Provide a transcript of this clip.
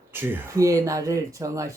주여. 그의 날을 정하셨.